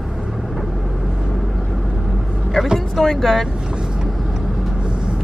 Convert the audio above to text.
Everything's going good.